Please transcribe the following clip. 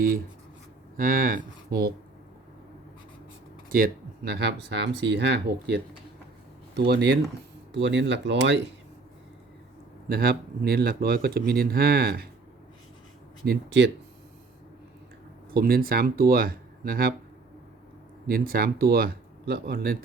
5 6 7นะครับ3 4 5 6 7ตัวเน้นหลักร้อย นะครับ เน้นหลักร้อยก็จะมีเน้น5เน้น7ผมเน้น3ตัวนะครับ เน้น3ตัวแล้วเน้น